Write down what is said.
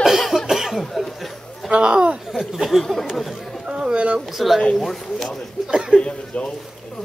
Oh. Oh man, I'm crying.